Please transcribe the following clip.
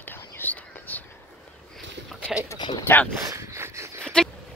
Down, you stupid son. Okay, down.